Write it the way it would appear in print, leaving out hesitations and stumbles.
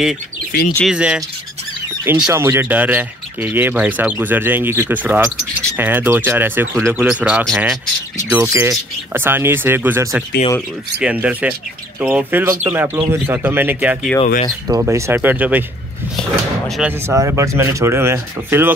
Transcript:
Finches हैं, इनका मुझे डर है कि ये भाई साहब गुजर जाएंगी, क्योंकि सुराख हैं, दो चार ऐसे खुले खुले सुराख हैं जो कि आसानी से गुजर सकती हैं उसके अंदर से। तो फिल वक्त तो मैं आप लोगों को दिखाता हूँ मैंने क्या किया हुआ है। तो भाई साइड पर जो भाई माशाल्लाह से सारे बर्ड्स मैंने छोड़े हुए हैं। तो फिल वक्त।